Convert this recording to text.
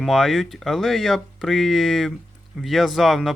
Мають, але я прив'язав на.